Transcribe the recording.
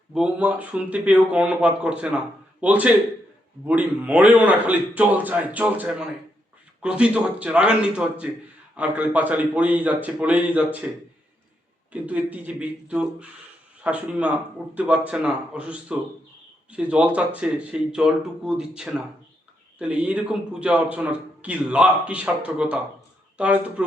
বৌমা শুনতে পেয়েও কর্ণপাত করছে না, বলছে বুড়ি মরেও না, খালি জল চাই জল চাই, মানে ক্রোধিত হচ্ছে, রাগান্বিত হচ্ছে, আর খালি পাঁচালি পড়েই যাচ্ছে পড়েই যাচ্ছে। কিন্তু এটি যে বৃদ্ধ শাশুড়ি মা উঠতে পারছে না, অসুস্থ, সে জল চাচ্ছে, সেই জলটুকুও দিচ্ছে না। তাহলে এইরকম পূজা অর্চনার কি লাভ, কি সার্থকতা? তাহলে তো।